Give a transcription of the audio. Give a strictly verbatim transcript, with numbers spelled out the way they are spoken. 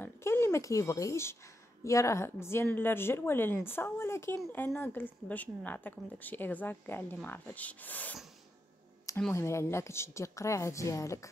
كاين اللي ما كيبغيش، يا راه مزيان للرجال ولا للنساء، ولكن أنا قلت باش نعطيكم داكشي exact كاع اللي ما عرفتش. المهم لالا كتشدي قريعه ديالك.